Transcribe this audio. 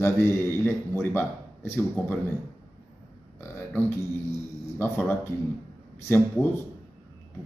Avez Ilaix Moriba. Est-ce que vous comprenez? Donc, il va falloir qu'il s'impose.